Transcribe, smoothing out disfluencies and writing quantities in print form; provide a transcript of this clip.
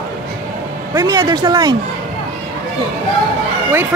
Wait, Mia, there's a line. Wait for